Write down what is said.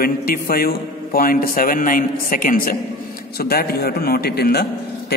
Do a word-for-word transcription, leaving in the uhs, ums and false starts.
twenty-five point seven nine seconds. So that you have to note it in the table.